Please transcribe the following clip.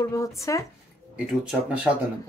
পড়বে হচ্ছে, এটা হচ্ছে আপনার 97।